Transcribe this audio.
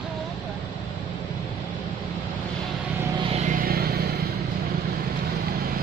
Zo open.